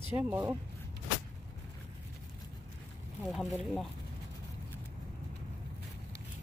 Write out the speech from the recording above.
বড়, আলহামদুলিল্লাহ।